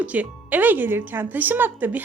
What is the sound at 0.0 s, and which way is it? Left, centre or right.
A woman's voice, right.